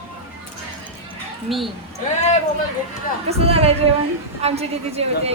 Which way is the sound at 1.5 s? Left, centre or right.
Centre.